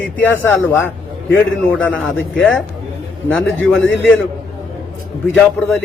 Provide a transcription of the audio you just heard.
ಇತಿಹಾಸ ಅಲ್ವಾ? ಹೇಳ್ರಿ ನೋಡೋಣ. ಅದಕ್ಕೆ ನನ್ನ ಜೀವನದಲ್ಲಿ ಇಲ್ಲೇನು ಬಿಜಾಪುರದಲ್ಲಿ.